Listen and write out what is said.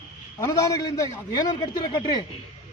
ಅನುದಾನಗಳಿಂದ ಅದೇನೇನು ಕಟ್ತೀರ ಕಟ್ರಿ.